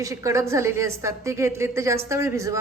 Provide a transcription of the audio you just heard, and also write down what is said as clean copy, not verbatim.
कडक झालेली असतात, ती घेतली तर जास्त वेळ भिजवा.